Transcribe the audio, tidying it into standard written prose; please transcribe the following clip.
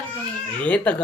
ए त।